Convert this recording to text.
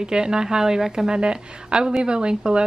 It, and I highly recommend it. I will leave a link below.